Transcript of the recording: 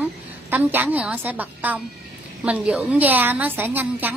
Tắm trắng thì nó sẽ bật tông. Mình dưỡng da nó sẽ nhanh trắng.